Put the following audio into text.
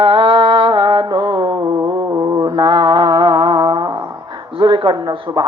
জানো না। জোরে কন্যা।